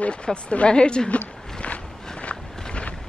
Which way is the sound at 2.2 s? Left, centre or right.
Left.